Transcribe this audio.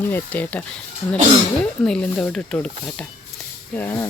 വരട്ടെ കേട്ടോ. എന്നിട്ട് നമുക്ക് നെല്ലും തവിട് ഇട്ട് കൊടുക്കാം കേട്ടോ. ഇതാണ്.